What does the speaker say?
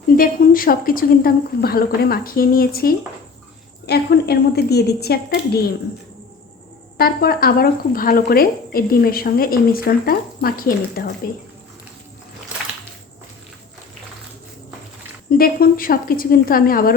দেখুন, সব কিছু কিন্তু আমি খুব ভালো করে মাখিয়ে নিয়েছি। এখন এর মধ্যে দিয়ে দিচ্ছি একটা ডিম। তারপর আবারও খুব ভালো করে এই ডিমের সঙ্গে এই মিশ্রণটা মাখিয়ে নিতে হবে। দেখুন, সব কিছু কিন্তু আমি আবারও